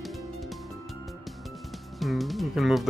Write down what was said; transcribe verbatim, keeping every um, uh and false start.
Mm, you can move the